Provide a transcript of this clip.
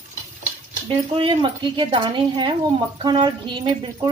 बिल्कुल ये मक्की के दाने हैं वो मक्खन और घी में बिल्कुल।